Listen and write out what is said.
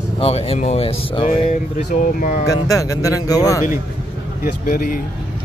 Okay, MOS. Okay. Then Rizoma. Ganda, ganda ng gawa. Delete. Yes, very.